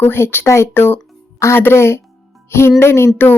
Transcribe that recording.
ಹೆಚ್ಚುತ್ತಾ ಇತ್ತು. ಆದ್ರೆ ಹಿಂದೆ ನಿಂತು.